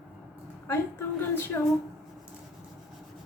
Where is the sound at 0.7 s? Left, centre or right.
Left.